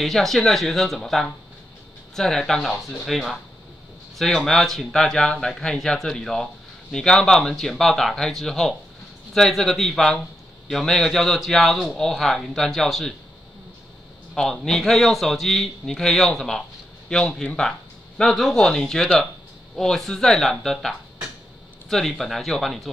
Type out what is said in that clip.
一下现在学生怎么当，再来当老师，可以吗？所以我们要请大家来看一下这里喽。你刚刚把我们简报打开之后，在这个地方有没有一个叫做加入欧哈云端教室？哦，你可以用手机，你可以用什么？用平板。那如果你觉得我实在懒得打，这里本来就有帮你做。